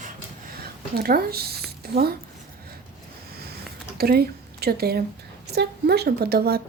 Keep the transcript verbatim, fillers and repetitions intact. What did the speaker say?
Раз, два, три, чотири. Все, можна подавати.